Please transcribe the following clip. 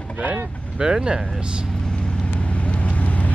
Very, very nice.